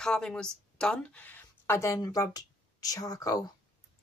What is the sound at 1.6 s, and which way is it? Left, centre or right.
Speech, left.